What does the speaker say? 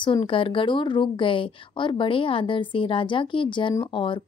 सुनकर गरुड़ रुक गए और बड़े आदर से राजा के जन्म और।